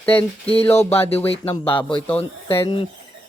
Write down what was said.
10 kilo body weight ng baboy. 10.